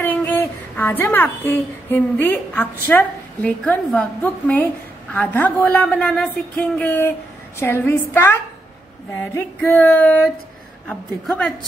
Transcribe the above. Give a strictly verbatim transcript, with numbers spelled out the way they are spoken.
करेंगे। आज हम आपकी हिंदी अक्षर लेखन वर्कबुक में आधा गोला बनाना सीखेंगे। Shall we start? Very good. अब देखो बच्चों।